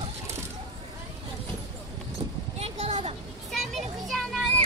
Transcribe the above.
Yakaladım. Sen beni kucağına al.